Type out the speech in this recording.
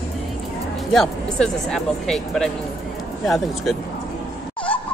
Yeah. It says it's apple cake, but I mean... Yeah, I think it's good.